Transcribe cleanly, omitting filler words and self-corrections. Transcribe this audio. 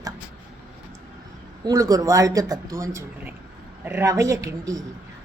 உங்களுக்கு ஒரு வாழ்க்கை தத்துவம் சொல்கிறேன். ரவையை கிண்டி.